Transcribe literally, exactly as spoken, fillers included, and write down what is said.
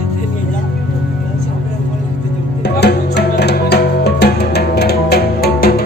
নিয়ে যা।